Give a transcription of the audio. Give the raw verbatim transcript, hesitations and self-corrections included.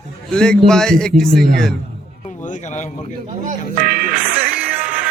Leg by একটি single.